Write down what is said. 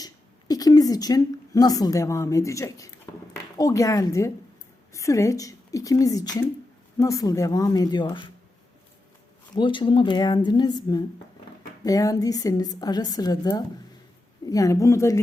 İkimiz için nasıl devam edecek? O geldi. Süreç ikimiz için nasıl devam ediyor? Bu açılımı beğendiniz mi? Beğendiyseniz ara sıra da yani bunu da